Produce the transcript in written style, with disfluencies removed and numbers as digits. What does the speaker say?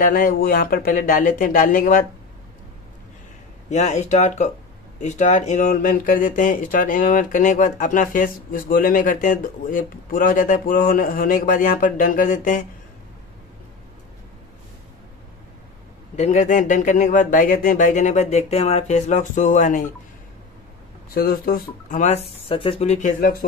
डालना है वो यहाँ पर पहले डाल लेते हैं। डालने के बाद यहाँ स्टार्ट इनरोलमेंट कर देते हैं। स्टार्ट इनरोलमेंट करने के बाद अपना फेस उस गोले में करते हैं, ये पूरा हो जाता है। पूरा होने के बाद यहाँ पर डन कर देते हैं। डन करते हैं। डन करने के बाद बाइक जाते हैं। बाइक जाने के बाद देखते हैं हमारा face lock show हुआ नहीं। सो दोस्तों हमारा successfully face lock show.